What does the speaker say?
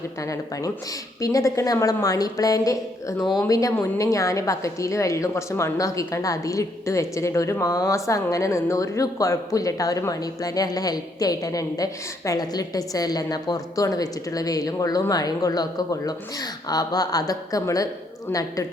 കിട്ടാനാണ് പണി. പിന്നെ ഇതൊക്കെ നമ്മളെ മണി പ്ലാന്റ് നോമ്പിന്റെ മുന്നേ ഞാൻ ബക്കറ്റിൽ വെള്ളം കുറച്ച് മണ്ണും ആക്കിക്കാണ്ട് അതിലിട്ട് വെച്ചതുണ്ട്. ഒരു മാസം അങ്ങനെ നിന്ന് ഒരു കുഴപ്പമില്ല കേട്ടോ. ആ ഒരു മണി പ്ലാന്റ് നല്ല ഹെൽത്തി ആയിട്ട് തന്നെ ഉണ്ട്. വെള്ളത്തിലിട്ട് വെച്ചതല്ല, എന്നാൽ പുറത്തുമാണ് വെച്ചിട്ടുള്ളത്. വെയിലും കൊള്ളും മഴയും കൊള്ളും ഒക്കെ കൊള്ളും. അപ്പോൾ അതൊക്കെ നമ്മൾ നട്ടിട്ട്.